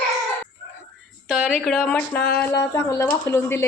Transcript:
तर इकडं मटणाला चांगलं वाफलून दिले.